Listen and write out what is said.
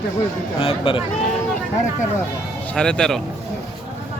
হ্যাঁ, একবারে 13.5।